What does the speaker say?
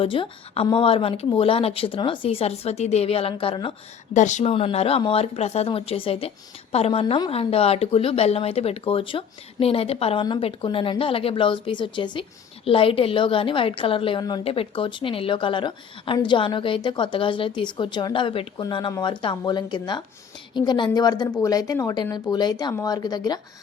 రోజు అమ్మవారు మనకి మూలా నక్షత్రంలో శ్రీ సరస్వతీదేవి అలంకరణలో దర్శనం ఉన్నారు. అమ్మవారికి ప్రసాదం వచ్చేసి అయితే పరమాన్నం అండ్ అటుకులు బెల్లం అయితే పెట్టుకోవచ్చు. నేనైతే పరమాన్నం పెట్టుకున్నానండి. అలాగే బ్లౌజ్ పీస్ వచ్చేసి లైట్ ఎల్లో కానీ వైట్ కలర్లో ఏమన్నా ఉంటే పెట్టుకోవచ్చు. నేను yellow colour and జానుకి అయితే కొత్త గాజులు అయితే తీసుకొచ్చామండి, అవి పెట్టుకున్నాను అమ్మవారికి తాంబూలం కింద. ఇంకా నందివర్ధన పూలు అయితే 108 పూలు అయితే అమ్మవారికి దగ్గర.